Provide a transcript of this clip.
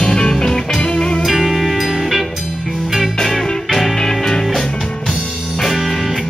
(no speech)